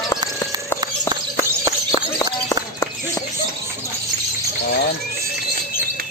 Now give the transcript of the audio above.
On.